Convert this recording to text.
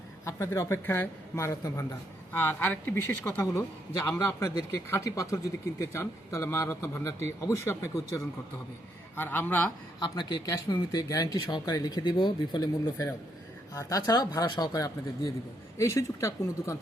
আপনাদের অপেক্ষায় মা রত্ন ভান্ডার। আর আরেকটি বিশেষ কথা হলো যে আমরা আপনাদেরকে খাঁটি পাথর যদি কিনতে চান তাহলে মা রত্ন ভান্ডারটি অবশ্যই আপনাকে উচ্চারণ করতে হবে। আর আমরা আপনাকে ক্যাশ মেমোতে গ্যারান্টি সহকারে লিখে দিব, বিফলে মূল্য ফেরত। আর তাছাড়া ভাড়া সহকারে আপনাদের দিয়ে দিব। এই সুযোগটা কোনো দোকান।